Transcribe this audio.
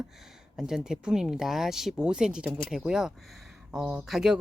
완전 대품입니다. 15cm 정도 되고요. 가격.